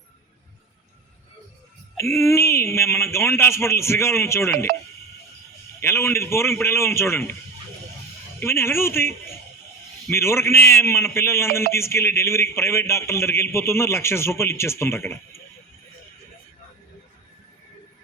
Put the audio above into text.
అన్నీ మన government hospital Srikakulam చూడండి ఎలా ఉండేది పూర్వం, ఇప్పుడు ఎలా ఉంది చూడండి. ఇవన్నీ ఎలాగవుతాయి? మీరు ఊరకనే మన పిల్లలందరినీ తీసుకెళ్ళి డెలివరీకి ప్రైవేట్ డాక్టర్ల దగ్గరికి వెళ్ళిపోతున్నారు, లక్ష రూపాయలు ఇచ్చేస్తున్నారు అక్కడ.